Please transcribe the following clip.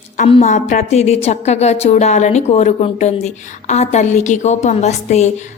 అమ్మ ప్రతిదీ చక్కగా చూడాలని కోరుకుంటుంది. ఆ తల్లికి కోపం వస్తే.